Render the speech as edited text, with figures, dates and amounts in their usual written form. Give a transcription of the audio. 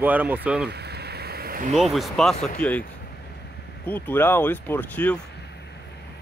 Agora mostrando um novo espaço aqui aí, cultural, esportivo.